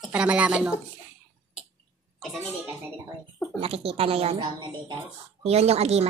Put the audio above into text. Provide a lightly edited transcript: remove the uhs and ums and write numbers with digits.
Para malaman mo. Kasi may decals na din ako eh. Nakikita nyo yon. Brown na decals. Yun yung agimat.